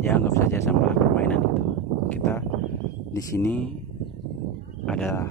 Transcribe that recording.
Ya, anggap saja sampah permainan gitu. Kita di sini ada.